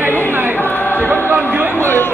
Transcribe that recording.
Lúc này chỉ có con dưới 10.